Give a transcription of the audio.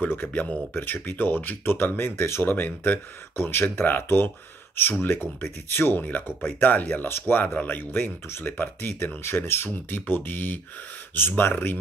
Quello che abbiamo percepito oggi, totalmente e solamente concentrato sulle competizioni, la Coppa Italia, la squadra, la Juventus, le partite, non c'è nessun tipo di smarrimento.